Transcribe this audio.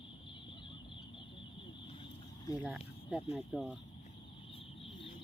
นี่ละแคปหน้าจอ